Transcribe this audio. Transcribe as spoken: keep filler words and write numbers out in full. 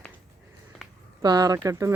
പാറക്കെട്ടും.